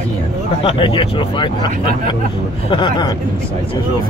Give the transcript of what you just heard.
I go Yes, we'll find out. I do not go to the Republican right-wing sites. I do not.